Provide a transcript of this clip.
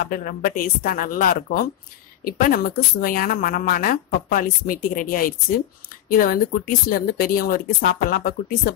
ரொம்ப டேஸ்ட்டாக நல்லா இருக்கும். இப்போ நமக்கு சுவையான மணமான பப்பாளி ஸ்வீட்டி ரெடி ஆயிடுச்சு. இதை வந்து குட்டீஸ்லேருந்து பெரியவங்க வரைக்கும் சாப்பிட்லாம். இப்போ குட்டீஸை